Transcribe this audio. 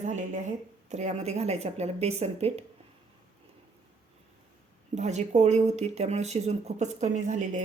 झालेले आहेत. तर यामध्ये घालायचं आपल्याला बेसन पीठ. भाजी कोवळी होती त्यामुळे शिजून खूपच कमी झालेली आहे.